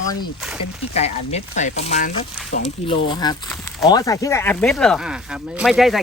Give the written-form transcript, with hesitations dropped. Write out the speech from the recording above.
อ๋อนี่เป็นขี้ไก่อัดเม็ดใส่ประมาณสัก2 กิโลครับ อ๋อใส่ขี้ไก่อัดเม็ดเหรอ อ่าครับ ไม่ใช่ใส่